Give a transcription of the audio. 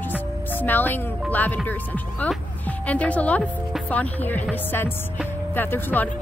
Just smelling lavender essential oil. And there's a lot of fun here in the sense that there's a lot of